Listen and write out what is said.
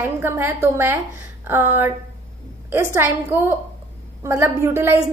Time कम है तो मैं इस टाइम को मतलब यूटिलाइज।